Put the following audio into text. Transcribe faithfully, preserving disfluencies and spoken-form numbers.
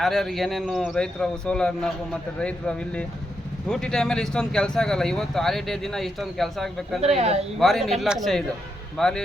ಯಾರ್ಯಾರಿಗೆ ಏನೇನು ರೈತರು ಸೋಲಾರ್ ನಾವು ಮತ್ತು ರೈತರು ಇಲ್ಲಿ ಡ್ಯೂಟಿ ಟೈಮಲ್ಲಿ ಇಷ್ಟೊಂದು ಕೆಲಸ ಆಗಲ್ಲ. ಇವತ್ತು ಹಾಲಿಡೇ ದಿನ ಇಷ್ಟೊಂದು ಕೆಲಸ ಆಗ್ಬೇಕಂದ್ರೆ ಇದು ಭಾರಿ ನಿರ್ಲಕ್ಷ್ಯ, ಇದು ಭಾರಿ.